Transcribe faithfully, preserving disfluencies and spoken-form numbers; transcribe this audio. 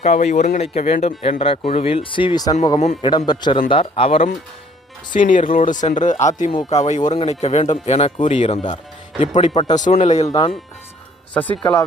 ஒருங்கிணைக்க வேண்டும் என்ற குழுவில் சி வி சண்முகமும் இடம்பெற்றிருந்தார். அவரும் சீனியர்களோடு சென்று அதிமுகவை ஒருங்கிணைக்க வேண்டும் என கூறியிருந்தார். இப்படிப்பட்ட சூழ்நிலையில்தான் சசிகலா.